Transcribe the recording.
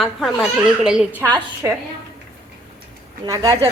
માખણમાંથી નીકળેલી છાશ છે ના ગાજર.